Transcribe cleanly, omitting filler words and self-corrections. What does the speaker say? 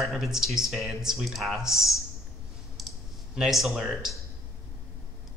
Partner bids 2 spades, we pass. Nice alert.